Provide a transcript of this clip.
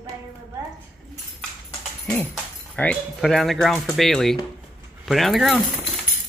Hey, all right, put it on the ground for Bailey. Put it on the ground.